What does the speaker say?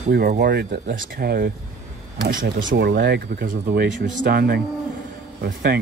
We were worried that this cow actually had a sore leg because of the way she was standing. But I think